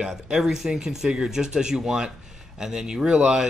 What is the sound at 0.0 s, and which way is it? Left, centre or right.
Speech, centre.